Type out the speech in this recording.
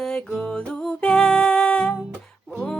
Go lubię.